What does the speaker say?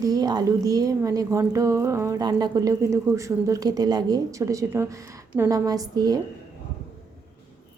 দিয়ে আলু দিয়ে মানে ঘন্ট রান্না করলেও কিন্তু খুব সুন্দর খেতে লাগে, ছোটো ছোটো নোনা মাছ দিয়ে।